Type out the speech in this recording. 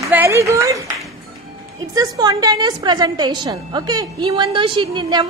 Very good. It's a spontaneous presentation. Okay, even though she never.